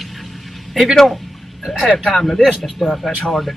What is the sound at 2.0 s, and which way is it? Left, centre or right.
Speech, centre.